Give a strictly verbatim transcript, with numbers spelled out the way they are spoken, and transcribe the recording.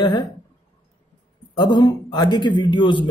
है। अब हम आगे के वीडियोस में।